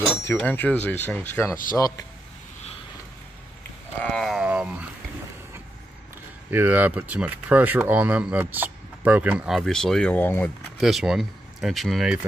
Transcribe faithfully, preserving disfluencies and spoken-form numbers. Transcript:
Two inches. These things kind of suck. Um, either that I put too much pressure on them. That's broken, obviously, along with this one, inch and an eighth.